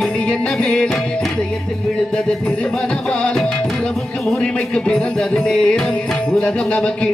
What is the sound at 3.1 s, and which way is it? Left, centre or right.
Music, centre.